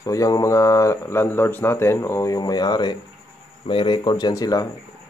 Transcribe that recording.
So yung mga landlords natin o yung may-ari, may record dyan sila.